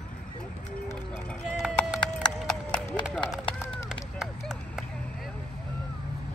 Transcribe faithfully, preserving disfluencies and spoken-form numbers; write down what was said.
Luca.